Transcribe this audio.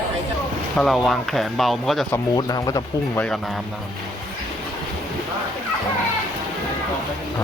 ถ้าเราวางแขนเบา มันก็จะ smooth นะครับ ก็จะพุ่งไปกับน้ำนะครับ